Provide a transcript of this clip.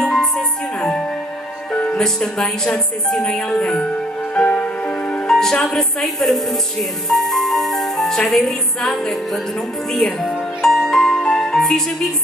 Me decepcionar, mas também já decepcionei alguém. Já abracei para proteger. Já dei risada quando não podia. Fiz amigos.